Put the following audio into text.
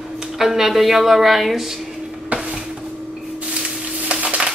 Another yellow rice.